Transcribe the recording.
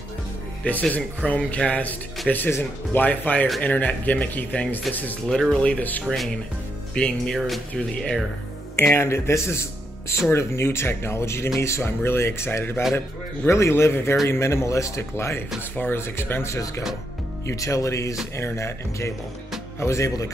This isn't Chromecast. This isn't Wi-Fi or internet gimmicky things. This is literally the screen being mirrored through the air. And this is sort of new technology to me, so I'm really excited about it. Really live a very minimalistic life as far as expenses go. Utilities, internet, and cable. I was able to